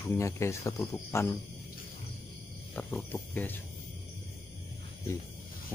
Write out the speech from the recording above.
Burungnya guys ketutupan, tertutup guys. Ih.